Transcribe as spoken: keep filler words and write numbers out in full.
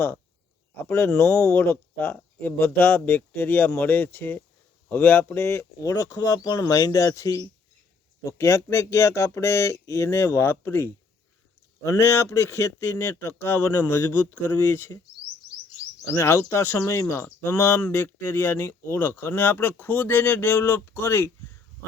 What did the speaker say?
આપણે ન ઓળખતા એ બધા બેક્ટેરિયા મળે છે. હવે આપણે ઓળખવા પણ માંડ્યા છીએ, તો ક્યાંક ને ક્યાંક આપણે એને વાપરી અને આપણી ખેતીને ટકાઉ અને મજબૂત કરવી છે. અને આવતા સમયમાં તમામ બેક્ટેરિયાની ઓળખ અને આપણે ખુદ એને ડેવલપ કરી.